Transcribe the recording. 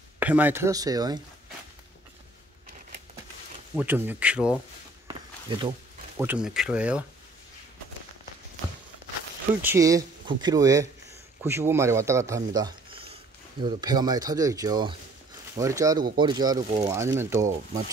배 많이 터졌어요. 5.6kg. 얘도 5.6kg예요. 풀치 9kg에 95마리 왔다 갔다 합니다. 이것도 배가 많이 터져 있죠. 머리 자르고 꼬리 자르고 아니면 또.